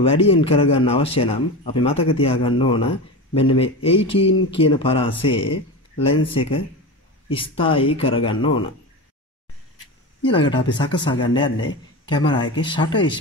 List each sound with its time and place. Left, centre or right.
0.0 s a man's voice: centre
10.2 s a man's voice: centre
12.5 s a man's voice: centre